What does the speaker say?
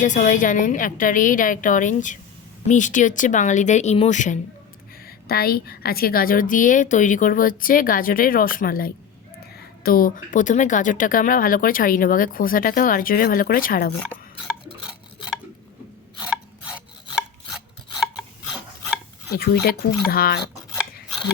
সবাই জানেন, একটা রেড আর একটা অরেঞ্জ। মিষ্টি হচ্ছে বাঙালিদের ইমোশন। তাই আজকে গাজর দিয়ে তৈরি করব হচ্ছে গাজরের রসমালাই। তো প্রথমে গাজরটাকে আমরা ভালো করে ছাড়িয়ে নেবো, আগে খোসাটাকে গাজরে ভালো করে ছাড়াবো। এই ছুরিটা খুব ধার।